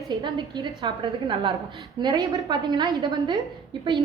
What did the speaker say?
செய்தால் அந்த கீரை சாப்பிட்றதுக்கு நல்லாயிருக்கும். நிறைய பேர் பார்த்தீங்கன்னா இதை வந்து இப்போ.